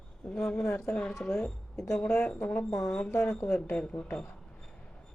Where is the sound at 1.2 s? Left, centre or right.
Centre.